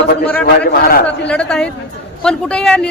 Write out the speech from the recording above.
मराठा आरक्षणासाठी लढत आहेत, पण कुठे या.